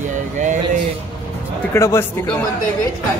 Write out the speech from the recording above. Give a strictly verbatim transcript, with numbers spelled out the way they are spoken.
तिकडं बस तिकडं. म्हणतोय व्हेज.